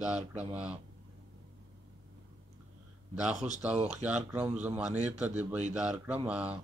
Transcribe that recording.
کړمه. دا خو ستا هوښیار کړم، زمانې ته دې بیدار کړمه.